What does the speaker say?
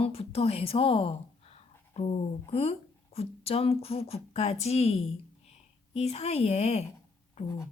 부터 해서 로그 9.99까지 이 사이에 로그.